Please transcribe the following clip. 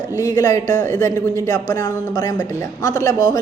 ലീഗലായിട്ട് ഇത് എന്റെ കുഞ്ഞിന്റെ അപ്പനാണെന്നൊന്നും പറയാൻ പറ്റില്ല. മാത്രമല്ല,